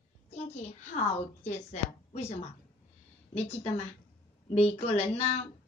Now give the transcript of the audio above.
經濟好接受，為什麼？你記得嗎？美國人呢？